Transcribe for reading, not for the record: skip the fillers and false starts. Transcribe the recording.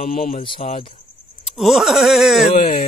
Mohammad Saad. ओए।